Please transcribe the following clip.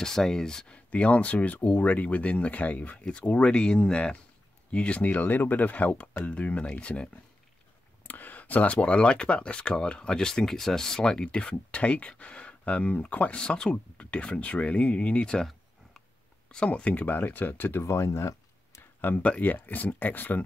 To say is the answer is already within the cave. It's already in there. You just need a little bit of help illuminating it. So that's what I like about this card. I just think it's a slightly different take. Quite subtle difference, really. You need to somewhat think about it to divine that. But yeah, it's an excellent